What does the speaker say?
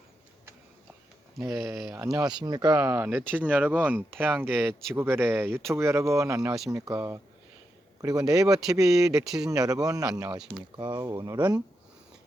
네, 안녕하십니까. 네티즌 여러분, 태양계 지구별의 유튜브 여러분, 안녕하십니까. 그리고 네이버 TV 네티즌 여러분, 안녕하십니까. 오늘은